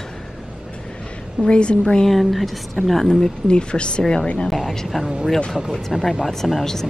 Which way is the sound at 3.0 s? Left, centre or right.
Centre.